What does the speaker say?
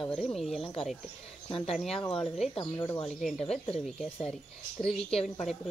தவறு, மீதியெல்லாம் கரெக்டு. நான் தனியாக வாழவில்லை, தமிழோடு வாழ்கிறேன் என்றவர் திருவிக. சரி. திருவிகவின் படைப்புகள்.